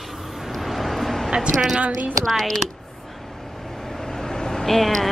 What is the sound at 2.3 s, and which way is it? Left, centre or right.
Speech, centre.